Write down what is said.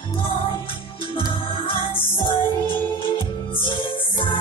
愛萬水千山。